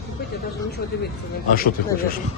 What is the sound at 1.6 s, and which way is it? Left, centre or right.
Speech, left.